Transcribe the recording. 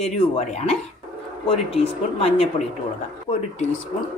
എരിവ് പോലെയാണ്. 1 ടീസ്പൂൺ മഞ്ഞൾപ്പൊടി ഇട്ട് കൊടുക്കാം. 1 ടീസ്പൂൺ.